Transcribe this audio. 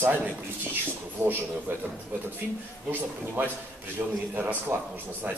Социальную и политическую, вложенную в этот фильм, нужно понимать определенный расклад, нужно знать.